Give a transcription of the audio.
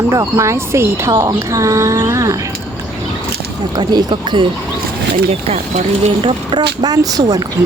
ดอกไม้สีทองค่ะ แล้วก็นี่ก็คือบรรยากาศบริเวณรอบๆบ้านสวนของ